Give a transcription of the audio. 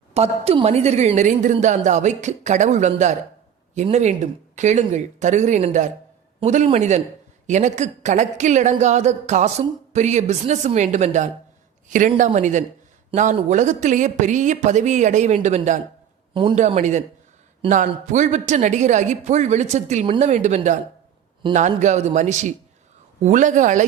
10 மனிதர்கள் நிறைந்திருந்த அந்த அவைக்கு கடவுள் வந்தார். என்ன வேண்டும் கேளுங்கள், தருகிறேன் என்றார். முதல் மனிதன், எனக்கு கணக்கில் அடங்காத காசும் பெரிய பிசினஸும் வேண்டும் என்றான். இரண்டாம் மனிதன், நான் உலகத்திலேயே பெரிய பதவியை அடைய வேண்டும் என்றான். மூன்றாம் மனிதன், நான் புகழ்பெற்ற நடிகராகி புகழ் வெளிச்சத்தில் மின்ன வேண்டும் என்றான். நான்காவது மனுஷி, உலக